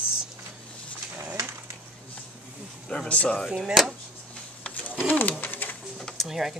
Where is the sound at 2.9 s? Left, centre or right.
Centre.